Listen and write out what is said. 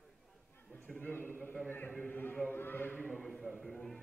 На четвертом татами победу одержал Ибрагимов Исар, Приволжская.